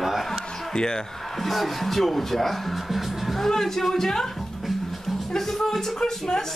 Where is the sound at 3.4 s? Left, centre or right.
Centre.